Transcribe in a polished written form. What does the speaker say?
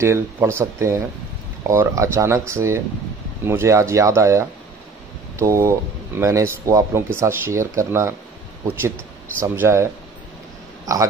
Detail पढ़ सकते हैं। और अचानक से मुझे आज याद आया तो मैंने इसको आप लोगों के साथ शेयर करना उचित समझा है।